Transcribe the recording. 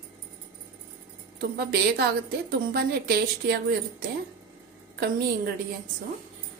ತುಂಬ ಬೇಗ ಆಗುತ್ತೆ, ತುಂಬಾ ಟೇಸ್ಟಿಯಾಗೂ ಇರುತ್ತೆ, ಕಮ್ಮಿ ಇಂಗ್ರೀಡಿಯೆಂಟ್ಸು.